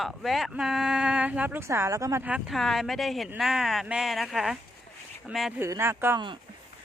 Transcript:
แวะมารับลูกสาวแล้วก็มาทักทายไม่ได้เห็นหน้าแม่นะคะ แม่ถือหน้ากล้อง